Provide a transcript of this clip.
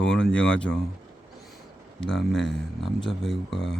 나오는 영화죠. 그 다음에 남자 배우가.